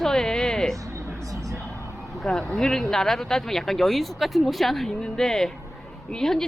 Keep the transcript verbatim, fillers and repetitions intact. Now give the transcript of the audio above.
근처에 그러니까 우리나라로 따지면 약간 여인숙 같은 곳이 하나 있는데 이 현지.